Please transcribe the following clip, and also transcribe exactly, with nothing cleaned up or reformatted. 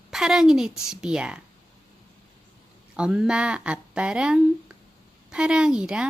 파랑이네 집이야. 엄마, 아빠랑 파랑이랑.